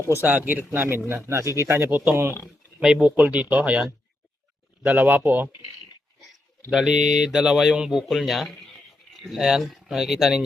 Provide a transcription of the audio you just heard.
Po sa gilt namin. Nakikita niyo po itong may bukol dito. Ayan. Dalawa po. Oh. Dalawa yung bukol niya. Ayan, nakikita ninyo.